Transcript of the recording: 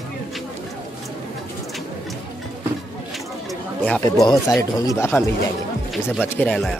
यहाँ पे बहुत सारे ढोंगी बाबा मिल जाएंगे, उनसे बच के रहना है।